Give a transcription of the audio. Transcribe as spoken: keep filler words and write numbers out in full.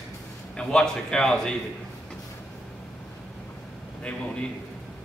And watch the cows eat it. They won't eat it.